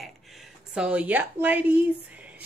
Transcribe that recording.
So, yep, ladies.